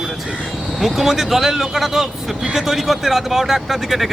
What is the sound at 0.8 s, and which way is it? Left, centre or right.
Speech, centre.